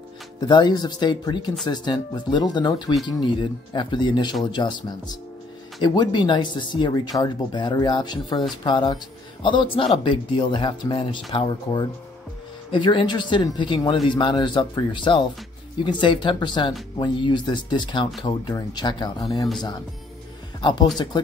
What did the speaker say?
The values have stayed pretty consistent with little to no tweaking needed after the initial adjustments. It would be nice to see a rechargeable battery option for this product, although it's not a big deal to have to manage the power cord. If you're interested in picking one of these monitors up for yourself, you can save 10% when you use this discount code during checkout on Amazon. I'll post a click